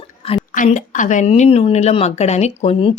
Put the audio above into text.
And అవన్నీ నూనెలో మగ్గడానికి కొంచెం.